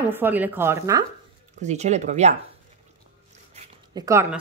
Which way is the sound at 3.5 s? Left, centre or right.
Centre.